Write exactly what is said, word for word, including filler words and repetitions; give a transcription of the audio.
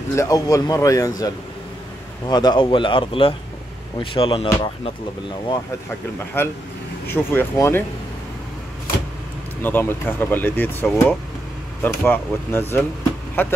لأول مرة ينزل، وهذا أول عرض له، وإن شاء الله إنه راح نطلب لنا واحد حق المحل. شوفوا يا إخواني نظام الكهرباء الجديد سووه، ترفع وتنزل. حتى.